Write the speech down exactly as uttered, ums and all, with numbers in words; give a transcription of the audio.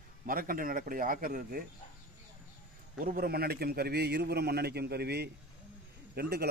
மரக்கன்று நடக்கூடிய ஆக்கர் இருக்குது. ஒருபுறம் மண்ணடிக்கும் கருவி, இருபுறம் மண்ணடிக்கும் கருவி, ரெண்டு கல.